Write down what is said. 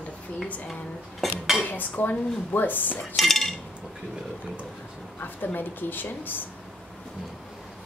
The face, and it has gone worse actually. Okay, wait, I tengok. After medications.